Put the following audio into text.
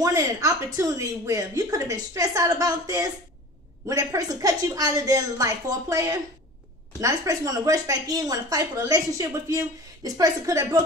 Wanted an opportunity with. You could have been stressed out about this when that person cut you out of their life for a player. Now this person want to rush back in, want to fight for the relationship with you. This person could have broke